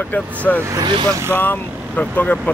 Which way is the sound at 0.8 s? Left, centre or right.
Right.